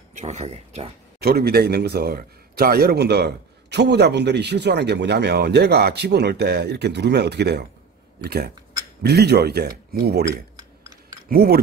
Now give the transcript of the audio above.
정확하게. 자, 조립이 되어 있는 것을, 자, 여러분들 초보자분들이 실수하는 게 뭐냐면 얘가 집어넣을 때 이렇게 누르면 어떻게 돼요? 이렇게 밀리죠. 이게 무브볼이.